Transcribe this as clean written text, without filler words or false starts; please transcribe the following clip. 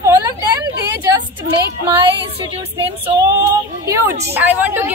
All of them, they just make my institute's name so huge. I want to give